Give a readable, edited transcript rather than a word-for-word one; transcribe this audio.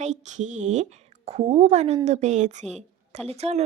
খেয়ে খুব আনন্দ পেয়েছে। তাহলে চলো।